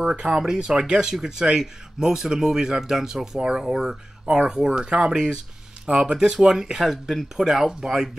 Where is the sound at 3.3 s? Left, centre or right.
Right.